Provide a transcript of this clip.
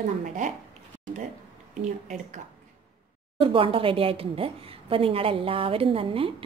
നമ്മുടെ ഇത് ഇനി എടുക്കാം. ബോണ്ട റെഡി ആയിട്ടുണ്ട്. അപ്പോൾ നിങ്ങളെല്ലാവരും തന്നെ.